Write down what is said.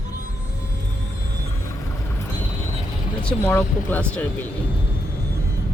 এটা হচ্ছে Morocco cluster building.